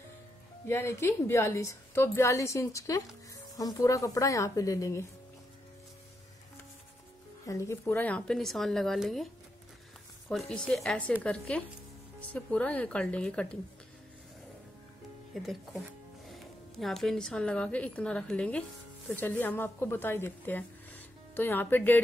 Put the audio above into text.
यानी कि 42। तो 42 इंच के हम पूरा कपड़ा यहाँ पे ले लेंगे, यानी कि पूरा यहाँ पे निशान लगा लेंगे और इसे ऐसे करके इसे पूरा ये कर लेंगे कटिंग। ये देखो यहाँ पे निशान लगा के इतना रख लेंगे। तो चलिए हम आपको बता ही देते हैं। तो यहाँ पे 1.5।